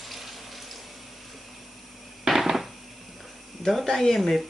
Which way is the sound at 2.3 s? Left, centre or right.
Centre.